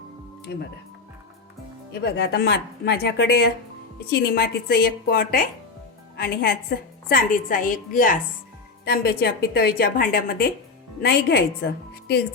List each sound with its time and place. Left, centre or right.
0.5 s speech: left
1.9 s a woman's voice: left